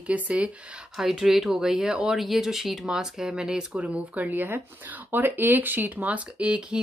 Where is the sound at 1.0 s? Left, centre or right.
Centre.